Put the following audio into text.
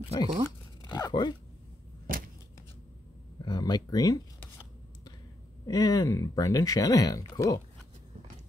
Nice. Cool. Decoy. Mike Green. And Brendan Shanahan. Cool.